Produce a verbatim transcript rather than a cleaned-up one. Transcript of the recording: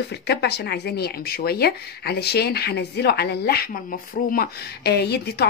في الكب عشان عايزاه ناعم شوية، علشان هنزله على اللحمة المفرومه آه يدي طعم.